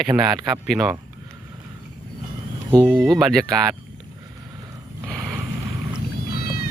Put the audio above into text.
ขนาดครับพี่น้อง โอ้โหบรรยากาศ